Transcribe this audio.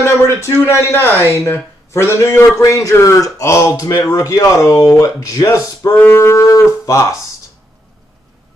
Number to 299 for the New York Rangers, Ultimate Rookie Auto, Jesper Fast.